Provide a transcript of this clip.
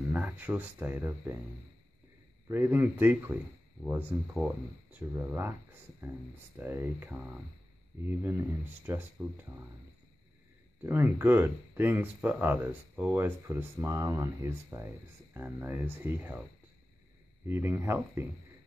Natural state of being. Breathing deeply was important to relax and stay calm, even in stressful times. Doing good things for others always put a smile on his face and those he helped. Eating healthy.